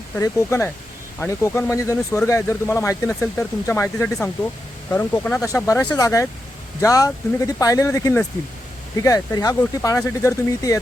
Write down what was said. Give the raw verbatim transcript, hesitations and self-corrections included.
तर हे कोकण आहे आणि कोकण म्हणजे जणू स्वर्ग आहे. जर तुम्हाला माहिती नसेल तर तुमच्या माहितीसाठी सांगतो, कारण कोकणात अशा बऱ्याचशा जागा आहेत ज्या तुम्ही कधी पाहिलेल्या देखील नसतील. ठीक आहे, तर ह्या गोष्टी पाहण्यासाठी जर तुम्ही इथे.